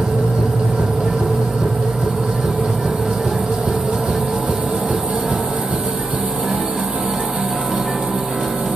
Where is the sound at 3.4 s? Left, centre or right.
Right.